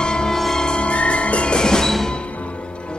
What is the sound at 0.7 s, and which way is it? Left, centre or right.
Music, left.